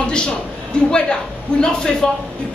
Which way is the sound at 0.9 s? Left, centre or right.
Centre.